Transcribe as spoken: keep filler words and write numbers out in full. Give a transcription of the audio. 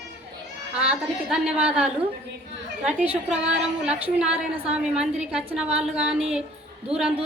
అతనికి ధన్యవాదాలు. ప్రతి శుక్రవారం లక్ష్మీనారాయణ స్వామి మందిరికి వచ్చిన వాళ్ళు కానీ దూరం దూరం.